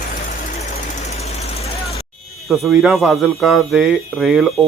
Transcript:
تصویراں فاضلکا دے ریل۔